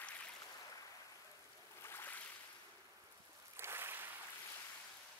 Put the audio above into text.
(no speech)